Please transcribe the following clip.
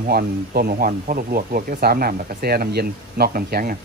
ฮ้อน ต้มน้ำฮ้อน พอลวกๆ ลวกจักสามน้ำ แล้วก็แช่น้ำเย็น น็อกน้ำแข็งอะ